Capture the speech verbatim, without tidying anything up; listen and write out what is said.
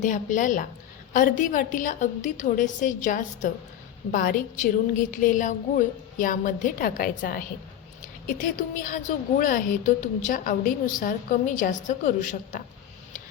आपल्याला अर्धी वाटीला अगदी थोडेसे जास्त बारीक चिरून घेतलेला गूळ यामध्ये टाकायचा आहे. इथे तुम्ही हा जो गूळ आहे तो तुमच्या आवडीनुसार कमी जास्त करू शकता.